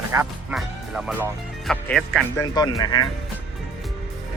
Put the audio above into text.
นะครับ มาเดี๋ยวเรามาลองขับ test กันเบื้องต้นนะฮะ